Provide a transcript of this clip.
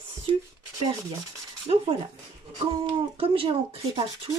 Super bien. Donc voilà, comme j'ai encré partout,